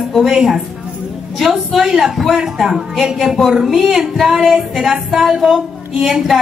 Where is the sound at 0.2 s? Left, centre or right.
Centre.